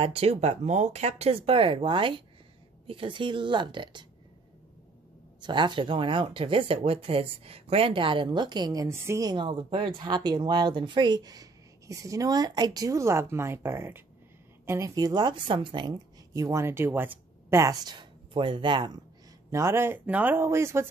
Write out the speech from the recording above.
Too, but Mole kept his bird. Why? Because he loved it. So after going out to visit with his granddad and looking and seeing all the birds happy and wild and free, he said, you know what? I do love my bird. And if you love something, you want to do what's best for them. Not always what's